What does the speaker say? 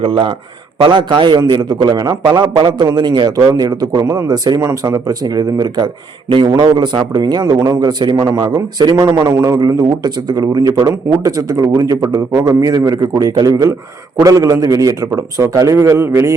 பலா காயை வந்து எடுத்துக்கொள்ள வேணாம். பலா பழத்தை வந்து நீங்கள் தொடர்ந்து எடுத்துக்கொள்ளும் போது அந்த செரிமானம் சார்ந்த பிரச்சனைகள் எதுவுமே இருக்காது. நீங்கள் உணவுகளை சாப்பிடுவீங்க, அந்த உணவுகள் செரிமானமாகும். செரிமானமான உணவுகள் வந்து ஊட்டச்சத்துக்கள் உறிஞ்சப்படும். ஊட்டச்சத்துக்கள் உறிஞ்சப்பட்டது போக மீதம் இருக்கக்கூடிய கழிவுகள் குடல்கள் வந்து வெளியேற்றப்படும். ஸோ கழிவுகள்